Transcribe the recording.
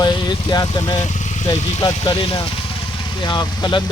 એ ત્યાં તમે તહેકીકાત કરીને ત્યાં કલંદર.